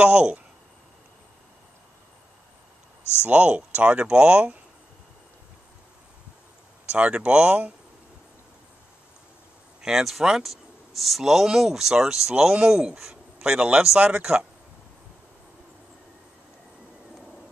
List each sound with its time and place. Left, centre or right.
0.0 s speech: centre
3.3 s speech: right
6.9 s speech: centre
9.8 s a man's voice: centre